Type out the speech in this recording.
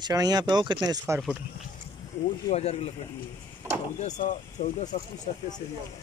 चढ़ैया पे हो कितने स्क्वायर फुट? वो 2000 के लपेट में 1400 कुछ सरफेस एरिया।